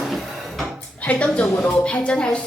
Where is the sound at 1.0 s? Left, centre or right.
Centre.